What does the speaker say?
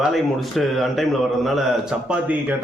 வேலையை முடிச்சுட்டு அன்டைமில் வர்றதுனால சப்பாத்தி கேட்ட.